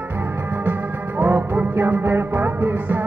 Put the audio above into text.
Όπου κι αν περπάτησα.